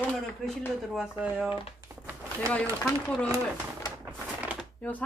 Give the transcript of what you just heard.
오늘은 교실로 들어왔어요. 제가 요 상토를